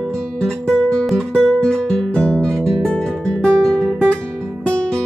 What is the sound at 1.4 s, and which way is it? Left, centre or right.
Music, centre.